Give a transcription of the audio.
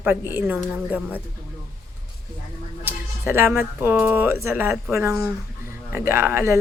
Pag-iinom ng gamot. Salamat po sa lahat po ng nag-aalala.